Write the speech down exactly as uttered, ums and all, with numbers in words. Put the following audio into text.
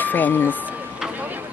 Friends.